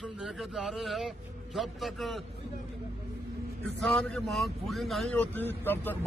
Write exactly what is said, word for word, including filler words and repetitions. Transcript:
लेके जा रहे हैं। जब तक किसान की मांग पूरी नहीं होती तब तक।